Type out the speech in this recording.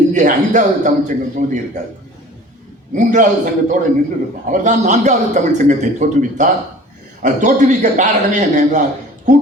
இங்கே ஐந்தாவது தமிழ்ச்சங்கம் தோன்றி இருக்காது, மூன்றாவது சங்கத்தோடு நின்று இருக்கும். அவர்தான் நான்காவது தமிழ் சங்கத்தை தோற்றுவித்தார். அது தோற்றுவிக்க காரணமே என்ன என்றால்,